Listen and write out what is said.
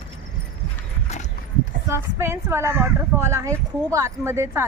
सस्पेन्सवाला waterfall आहे, खूप आतमध्ये.